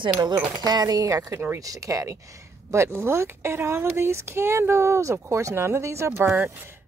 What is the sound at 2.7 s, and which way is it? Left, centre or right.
Speech, right.